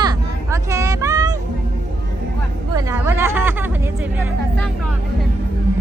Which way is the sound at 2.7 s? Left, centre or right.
Centre.